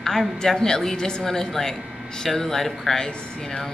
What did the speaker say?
I definitely just want to like show the light of Christ, you know.